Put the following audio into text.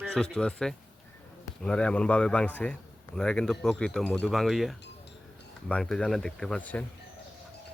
সুস্থ আছে। ওনারা এমনভাবে ভাঙছে, ওনারা কিন্তু প্রকৃত মধু ভাঙইয়া ভাঙতে জানে, দেখতে পাচ্ছেন।